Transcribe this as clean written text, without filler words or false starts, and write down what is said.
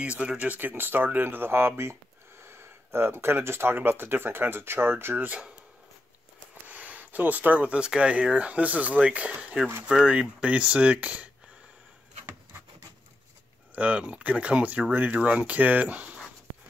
That are just getting started into the hobby. Kind of just talking about the different kinds of chargers. So we'll start with this guy here. This is like your very basic, gonna come with your ready to run kit.